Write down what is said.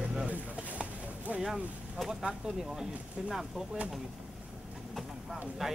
โอ้ย ยามเขาบ่ตัดต้นนี้ออกนี่เป็นน้ำตกเลยผมนี่